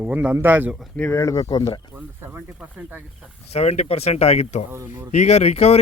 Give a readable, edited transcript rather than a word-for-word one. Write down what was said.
ಒಂದು ಅಂದಾಜು ನೀವು ಹೇಳಬೇಕು ಅಂದರೆ? ಒಂದು 70% ಆಗಿತ್ತು ಸರ್. 70% ಆಗಿತ್ತು. ಹೌದು, 100. ಈಗ ರಿಕವರಿ.